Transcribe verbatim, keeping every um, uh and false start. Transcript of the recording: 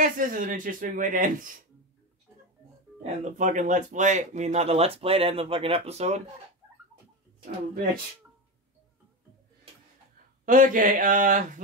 Guess this is an interesting way to end, end the fucking Let's Play. I mean, not the Let's Play, to end the fucking episode. Son of a bitch. Okay, uh...